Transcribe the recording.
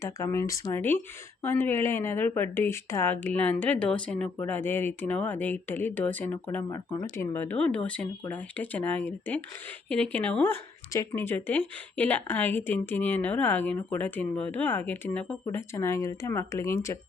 Comments ಮಾಡಿ. ಒಂದು ವೇಳೆ ಏನಾದರೂ ಪಡ್ಡು ಇಷ್ಟ ಆಗಿಲ್ಲ ಅಂದರೆ ದೋಸೆನೂ ಕೂಡ ಅದೇ ರೀತಿ ನಾವು ಅದೇ ಹಿಟ್ಟಲ್ಲಿ ದೋಸೆನೂ ಕೂಡ ಮಾಡಿಕೊಂಡು ತಿನ್ಬೋದು. ದೋಸೆನೂ ಕೂಡ ಅಷ್ಟೇ ಚೆನ್ನಾಗಿರುತ್ತೆ. ಇದಕ್ಕೆ ನಾವು ಚಟ್ನಿ ಜೊತೆ ಇಲ್ಲ ಹಾಗೆ ತಿಂತೀನಿ ಅನ್ನೋರು ಹಾಗೇನೂ ಕೂಡ ತಿನ್ಬೋದು. ಹಾಗೆ ತಿನ್ನೋಕ್ಕೂ ಕೂಡ ಚೆನ್ನಾಗಿರುತ್ತೆ. ಮಕ್ಳಿಗೇನು.